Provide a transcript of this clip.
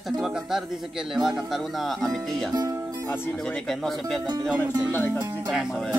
Que va a cantar, dice que le va a cantar una a mi tía. Así de que no se pierda el video porque eso es.